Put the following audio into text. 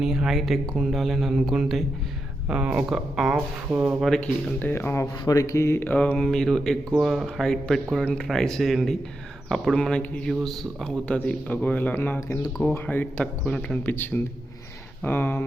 Height ఎక్కువ ఉండాలి అని అనుకుంటే ఒక హాఫ్ వరకు, అంటే హాఫ్ వరకు మీరు ఎక్కువ హైట్ పెట్టుకోవడానికి ట్రై చేయండి. అప్పుడు మనకి యూజ్ అవుతుంది. ఒకవేళ నాకెందుకో హైట్ తక్కువ ఉన్నట్టు అనిపించింది.